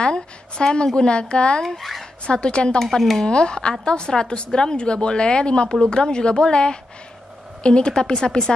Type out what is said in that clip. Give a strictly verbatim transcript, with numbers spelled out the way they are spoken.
Saya menggunakan satu centong penuh atau seratus gram juga boleh, lima puluh gram juga boleh. Ini kita pisah-pisah.